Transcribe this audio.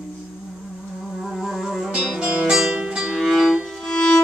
(no speech)